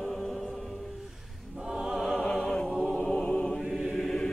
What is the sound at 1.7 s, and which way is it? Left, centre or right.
Music, centre.